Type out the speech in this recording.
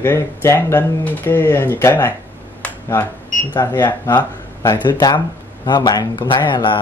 Cái trán đến cái nhiệt kế này. Rồi chúng ta sẽ ra đó, lần thứ 8 đó, bạn cũng thấy là.